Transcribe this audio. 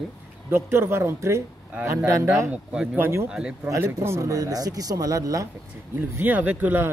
Docteur va rentrer à Ndanda, Mukwanyo, aller prendre ceux qui sont malades là. Il vient avec eux là.